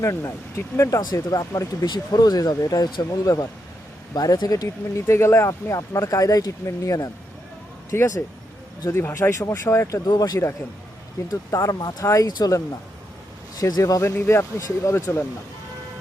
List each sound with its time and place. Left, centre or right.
0.0 s speech: left
4.9 s speech: left
7.9 s speech: left
10.1 s speech: left
11.8 s speech: left
12.0 s speech: left
14.0 s speech: left